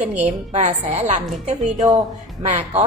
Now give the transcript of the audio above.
Kinh nghiệm và sẽ làm những cái video mà có.